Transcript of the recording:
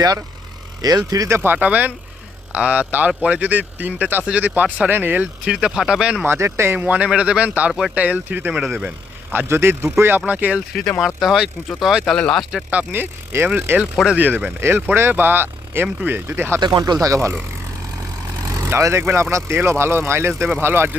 আর L3-তে ফাটাবেন, আর তারপরে যদি তিনটে চাষে যদি পাট সারেন, L3-তে ফাটাবেন, মাঝেরটা M1-এ মেরে দেবেন, তারপরটা L3-তে মেরে দেবেন। আর যদি দুটোই আপনাকে L3-তে মারতে হয়, কুচোতে হয়, তাহলে লাস্টেরটা আপনি L4-এ দিয়ে দেবেন, L4-এ বা M2-এ, যদি হাতে কন্ট্রোল থাকে ভালো, তাহলে দেখবেন আপনার তেলও ভালো মাইলেজ দেবে ভালো। আর যদি